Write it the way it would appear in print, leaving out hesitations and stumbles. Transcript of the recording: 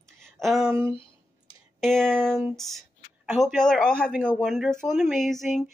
And I hope y'all are all having a wonderful and amazing